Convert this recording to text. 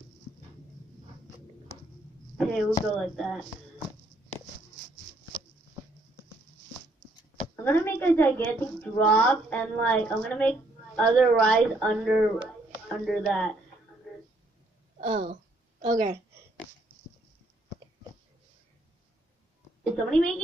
Okay, we'll go like that. I'm gonna make a gigantic drop and like I'm gonna make other rise under that. Oh, okay. Is somebody making?